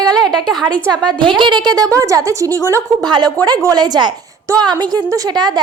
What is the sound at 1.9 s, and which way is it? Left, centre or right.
Speech, right.